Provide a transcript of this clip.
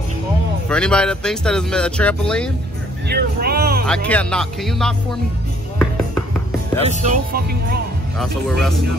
For anybody that thinks that is a trampoline, you're wrong. I can't knock. Can you knock for me? You're so fucking wrong. That's what we're wrestling.